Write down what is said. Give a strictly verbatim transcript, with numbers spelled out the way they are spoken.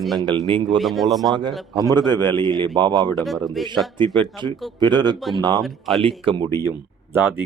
எண்ணங்கள் நீங்குவதன் மூலமாக அமிர்த வேளையிலே பாபாவிடமிருந்து சக்தி பெற்று பிறருக்கும் நாம் அளிக்க முடியும். தாதி.